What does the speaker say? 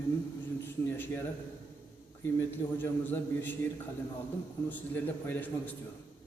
Üzüntüsünü yaşayarak kıymetli hocamıza bir şiir kaleme aldım. Onu sizlerle paylaşmak istiyorum.